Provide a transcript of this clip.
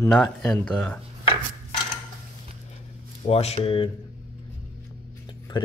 Nut and the washer, put